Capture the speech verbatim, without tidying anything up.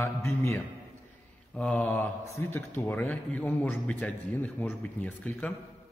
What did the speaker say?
Биме. Свиток Торы, и он может быть один, их может быть несколько.